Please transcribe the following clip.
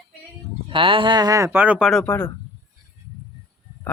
হ্যাঁ হ্যাঁ হ্যাঁ, পারো পারো পারো।